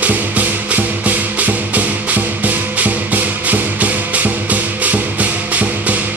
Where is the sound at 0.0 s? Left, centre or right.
Right.